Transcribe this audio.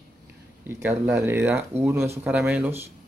Y Carla le da uno de esos caramelos.